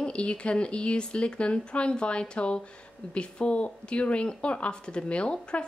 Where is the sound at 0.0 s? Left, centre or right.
Left.